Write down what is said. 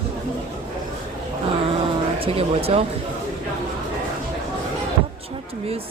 아, 저게 뭐죠? Pop Chart.